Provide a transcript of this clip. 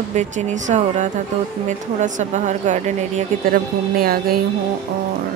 बेचैनी सा हो रहा था तो मैं थोड़ा सा बाहर गार्डन एरिया की तरफ घूमने आ गई हूँ। और।